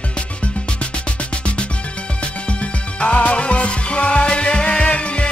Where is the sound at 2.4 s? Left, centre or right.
Left.